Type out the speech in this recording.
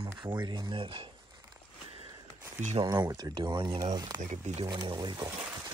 I'm avoiding it because you don't know what they're doing, you know. They could be doing illegal.